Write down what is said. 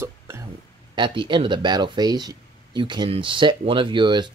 At the end of the battle phase, you can set one of your